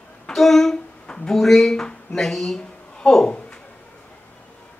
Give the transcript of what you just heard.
तुम बुरे नहीं हो।